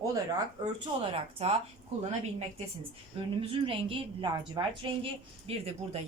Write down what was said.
Olarak, örtü olarak da kullanabilmektesiniz. Ürünümüzün rengi lacivert rengi. Bir de burada